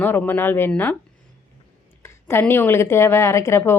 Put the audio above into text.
ரொம்ப நாள் வேணும்னா. தண்ணி உங்களுக்கு தேவை அரைக்கிறப்போ.